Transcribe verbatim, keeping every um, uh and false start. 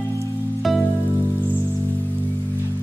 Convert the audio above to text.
(no speech)